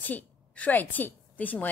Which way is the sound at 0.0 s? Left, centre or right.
Left.